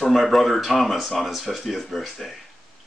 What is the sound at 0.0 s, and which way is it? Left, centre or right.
Speech, centre.